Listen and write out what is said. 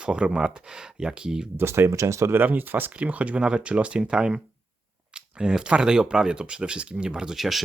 Format, jaki dostajemy często od wydawnictwa Scream, choćby nawet czy Lost in Time. W twardej oprawie to przede wszystkim mnie bardzo cieszy.